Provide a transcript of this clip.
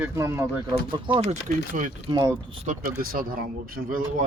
Як нам треба якраз баклажечки, і то, і тут мало, тут 150 грам. В общем, виливаємо.